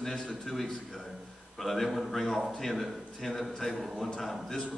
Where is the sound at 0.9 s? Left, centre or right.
Centre.